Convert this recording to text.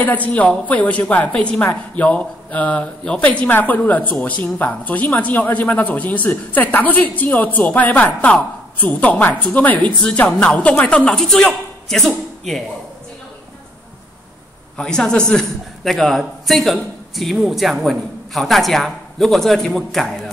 再经由肺微血管、肺静脉由肺静脉汇入了左心房，左心房经由二尖瓣到左心室，再打出去，经由左半月瓣到主动脉，主动脉有一支叫脑动脉，到脑去作用，结束，耶。好，以上这是这个题目这样问你。好，大家如果这个题目改了。